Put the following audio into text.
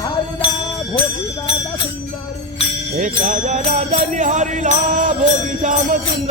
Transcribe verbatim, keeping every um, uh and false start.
हरिला भोगी राधा सुंदरी. एका जनार्दनी हरिला भोगी श्याम सुंदर.